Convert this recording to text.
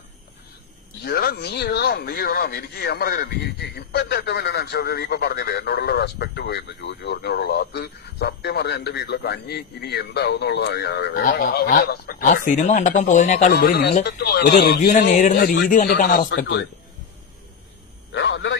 എടാ, നീ എഴുതണം, നീ എഴുതണം. എനിക്ക് ഞാൻ പറഞ്ഞില്ലേ, നീ എനിക്ക് ഇപ്പൊ എന്റെ ഏറ്റവും വലിയ ടെൻഷൻ, നീ ഇപ്പൊ പറഞ്ഞില്ലേ എന്നോടുള്ള റെസ്പെക്ട് പോയിന്ന് ജോജു ജോർജിനോടുള്ള. അത് സത്യം പറഞ്ഞ എന്റെ വീട്ടിലെ കഞ്ഞി ഇനി എന്താവും എന്നുള്ളതാണ് ഞാൻ അറിയുന്നത്. ആ സിനിമ കണ്ടപ്പം പോയതിനേക്കാൾ ഉപരി നിങ്ങൾ ഒരു റിവ്യൂവിനെ നേരിടുന്ന രീതി കണ്ടിട്ടാണ് ആ റെസ്പെക്ട് പോയത്. എടാ, അല്ലടാ.